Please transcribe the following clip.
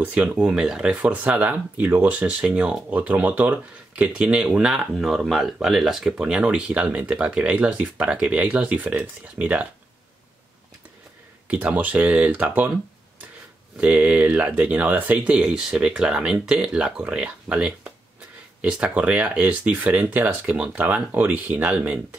Húmeda reforzada, y luego os enseño otro motor que tiene una normal, ¿vale? Las que ponían originalmente, para que veáis las diferencias. Mirad, quitamos el tapón de llenado de aceite y ahí se ve claramente la correa, ¿vale? Esta correa es diferente a las que montaban originalmente.